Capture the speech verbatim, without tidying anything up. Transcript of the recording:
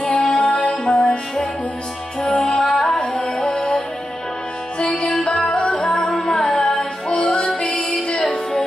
Running my fingers through my hair, thinking about how my life would be different.